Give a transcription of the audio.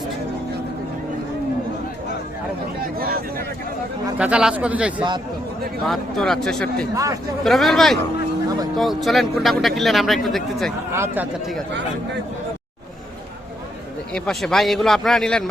চাচা লাস্ট কত চাইছে? 72 আর 66। তো রবিউল ভাই, তো চলেন কোনটা কোনটা কিনলেন আমরা একটু দেখতে চাই। আচ্ছা আচ্ছা, ঠিক আছে। এ পাশে ভাই, এগুলো আপনারা নিলেন?